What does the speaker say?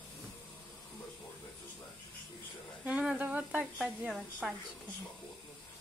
Ему надо вот так поделать пальчиками.